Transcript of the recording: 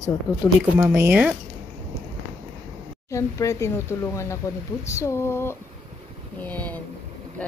So, tutuloy ko mamaya. Siyempre, tinutulungan ako ni Butso. Yan.